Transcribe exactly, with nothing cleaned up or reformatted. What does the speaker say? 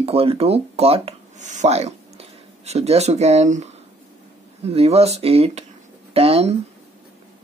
Equal to cot five. So just you can reverse it, tan.